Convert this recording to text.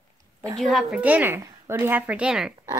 What'd you have for dinner? What do you have for dinner?